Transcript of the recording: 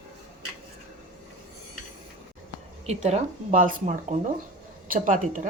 ಈ ಥರ ಬಾಲ್ಸ್ ಮಾಡಿಕೊಂಡು ಚಪಾತಿ ಥರ.